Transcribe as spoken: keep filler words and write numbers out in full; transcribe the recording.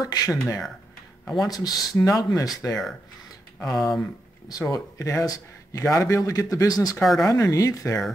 Friction there. I want some snugness there. Um, so it has, you gotta be able to get the business card underneath there.